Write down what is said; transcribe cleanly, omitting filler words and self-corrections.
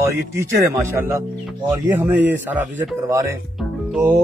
और ये टीचर है माशाल्लाह, और ये हमें ये सारा विजिट करवा रहे हैं। तो।